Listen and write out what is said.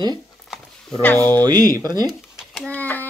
റോയി പറഞ്ഞേ.